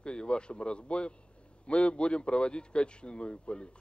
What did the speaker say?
И вашим разбоем мы будем проводить качественную политику.